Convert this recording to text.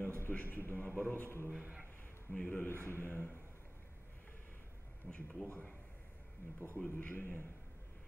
С точностью да наоборот, что мы играли сегодня очень плохо, неплохое движение.